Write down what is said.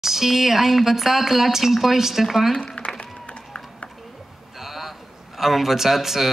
Și ai învățat la Cimpoi, Ștefan? Da, am învățat.